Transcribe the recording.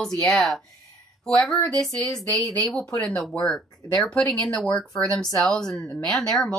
Yeah. Whoever this is, they will put in the work. They're putting in the work for themselves, and man, they're